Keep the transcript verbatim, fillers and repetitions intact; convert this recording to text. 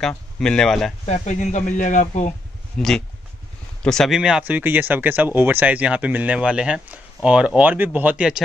का मिलने वाला है। पेपे जीन का मिल जाएगा आपको। जी। तो सभी में आप सभी को ये सब के सब ओवर साइज़ यहाँ पे मिलने वाले हैं। और और भी बहुत ही अच्छे।